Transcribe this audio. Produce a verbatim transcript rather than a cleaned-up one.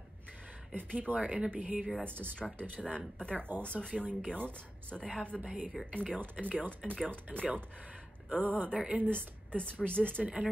If people are in a behavior that's destructive to them, but they're also feeling guilt, so they have the behavior and guilt and guilt and guilt and guilt, ugh, they're in this, this resistant energy.